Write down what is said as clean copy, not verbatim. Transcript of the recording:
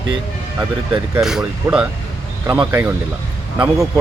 ಅಭಿವೃದ್ಧಿ ಅಧಿಕಾರಿಗಳಿಗೆ ಕೂಡ ಕ್ರಮ ಕೈಗೊಂಡಿಲ್ಲ. ನಮಗೂ ಕೂಡ.